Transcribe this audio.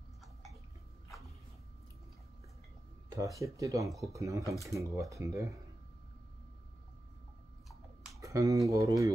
다 씹지도 않고 그냥 삼키는 것 같은데. 캥거루.